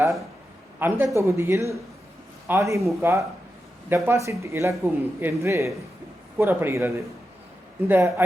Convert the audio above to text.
அந்த தொகுதியில் அதிமுக டெபாசிட் இழக்கும் என்று கூறப்படுகிறது. இந்த